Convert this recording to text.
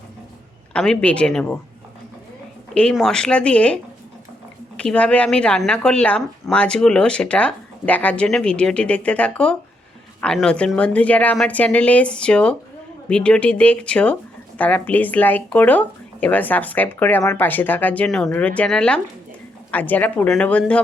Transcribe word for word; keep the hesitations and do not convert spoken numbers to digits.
আমি বেটে নেব। এই মশলা দিয়ে কিভাবে আমি রান্না করলাম মাছগুলো সেটা দেখার জন্য ভিডিওটি দেখতে থাকো। আর নতুন বন্ধু যারা আমার চ্যানেলে এসছো, ভিডিওটি দেখছো, তারা প্লিজ লাইক করো এবার সাবস্ক্রাইব করে আমার পাশে থাকার জন্য অনুরোধ জানালাম। আর যারা পুরনো বন্ধু।